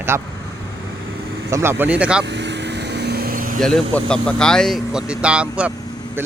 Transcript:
ครับ สำหรับวันนี้นะครับ อย่าลืมกด subscribe กดติดตามเพื่อเป็น